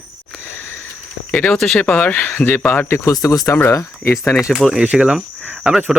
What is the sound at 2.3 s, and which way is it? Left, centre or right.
Speech, left.